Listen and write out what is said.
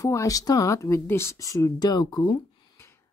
Before I start with this Sudoku,